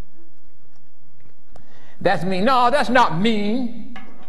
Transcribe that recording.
That's mean. No, that's not mean.